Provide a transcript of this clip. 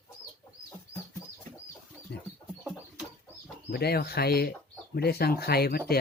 บ่ได้เอาไข่ บ่ได้สั่งไข่มาเตื้